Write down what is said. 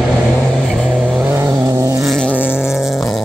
(no speech)